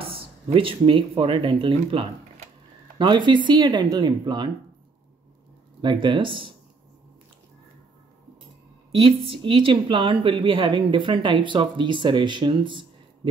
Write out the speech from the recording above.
Which make for a dental implant. Now if we see a dental implant like this, each implant will be having different types of these serrations.